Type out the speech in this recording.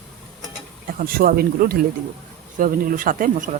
এখন সোয়াবিনগুলো ঢেলে দিব। সোয়াবিনগুলোর সাথে মশলা।